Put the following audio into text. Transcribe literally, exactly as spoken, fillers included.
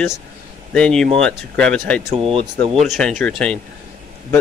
Then you might gravitate towards the water change routine. But